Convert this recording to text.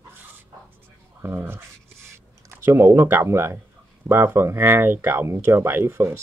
Số mũ nó cộng lại 3 phần 2 cộng cho 7 phần.